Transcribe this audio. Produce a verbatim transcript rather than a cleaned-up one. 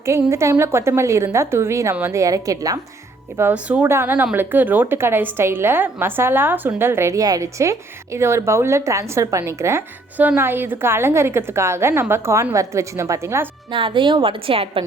Okay, இந்த டைமில் கொத்தமல்லி இருந்தால் தூவி நம்ம வந்து இறக்கிடலாம். இப்போ சூடான நம்மளுக்கு ரோட்டு கடை ஸ்டைலில் மசாலா சுண்டல் ரெடி ஆகிடுச்சு. இதை ஒரு பவுலில் ட்ரான்ஸ்ஃபர் பண்ணிக்கிறேன். ஸோ நான் இதுக்கு அலங்கரிக்கிறதுக்காக நம்ம கார்ன் வறுத்து வச்சுருந்தோம் பார்த்தீங்களா, நான் அதையும் உடச்சி ஆட் பண்ணி.